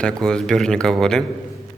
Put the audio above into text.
Такого zbiornika wody.